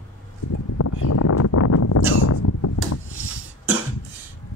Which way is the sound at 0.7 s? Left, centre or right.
Left.